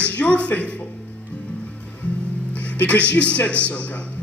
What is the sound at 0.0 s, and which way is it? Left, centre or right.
Speech, left.